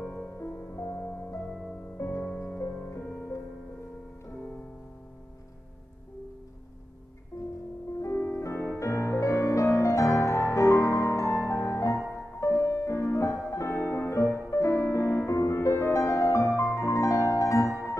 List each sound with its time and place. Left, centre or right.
0.0 s music: left
1.5 s music: centre
2.0 s music: left
8.0 s music: left